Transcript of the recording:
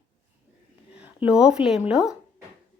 లో ఫ్లేమ్లో.